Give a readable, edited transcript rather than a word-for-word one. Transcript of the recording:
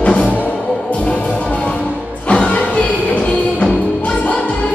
철길이.